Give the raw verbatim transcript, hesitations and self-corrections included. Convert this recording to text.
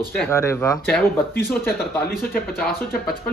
है। अरे वाह। चाहे वो बत्तीस हो, चाहे तरतालीस हो, चाहे पचास हो, चाहे पचपन।